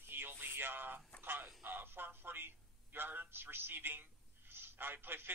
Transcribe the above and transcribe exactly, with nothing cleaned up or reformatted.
He only uh, caught uh, four hundred forty yards receiving. Uh, he played